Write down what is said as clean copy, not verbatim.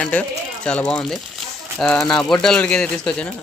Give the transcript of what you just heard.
అంటే చాలా బాగుంది. నా బొడ్డలకి అయితే తీసుకొచ్చాను.